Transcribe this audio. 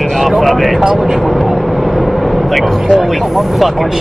Off of it. Like, holy fucking.